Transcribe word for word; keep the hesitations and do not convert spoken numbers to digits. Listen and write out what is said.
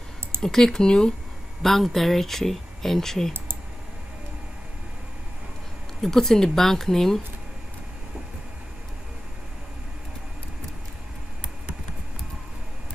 You click New Bank Directory Entry. You put in the bank name.